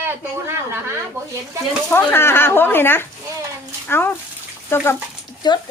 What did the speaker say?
ตัวนั่นล่ะฮะบ่เห็นจัก 6556นี่นะ แม่น เอาตัวกับจด